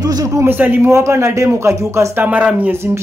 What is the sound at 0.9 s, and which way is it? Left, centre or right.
Speech, right.